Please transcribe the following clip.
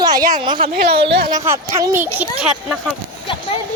หลายอย่างนะครับให้เราเลือกนะครับ ทั้งมีคิทแคทนะครับ